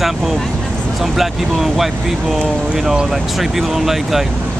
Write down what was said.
Example, some black people and white people, you know, like straight people don't like.